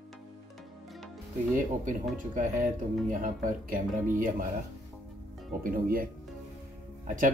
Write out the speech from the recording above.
तो ये ओपन हो चुका है। तो यहाँ पर कैमरा भी ये हमारा ओपन हो गया है। अच्छा।